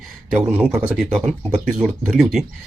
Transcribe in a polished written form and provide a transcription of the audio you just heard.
त्यावरून 9 फरकासाठी इथं आपण 32 जोड धरली होती.